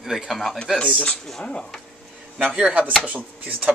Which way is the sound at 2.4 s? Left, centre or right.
Right.